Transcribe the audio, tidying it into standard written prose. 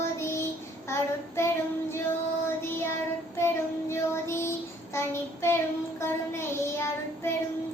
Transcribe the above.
அருட்பெரும் ஜோதி, அருட்பெரும் ஜோதி, தனிப்பெரும் கருணை அருட்பெரும்.